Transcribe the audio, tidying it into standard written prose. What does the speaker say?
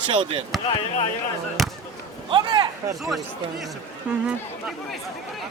Ще один. Харків стане.